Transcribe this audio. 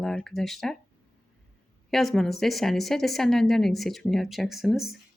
Arkadaşlar. Yazmanız desen ise desenlerden renk seçimini yapacaksınız.